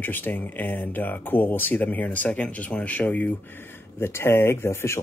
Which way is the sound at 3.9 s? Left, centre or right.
Left.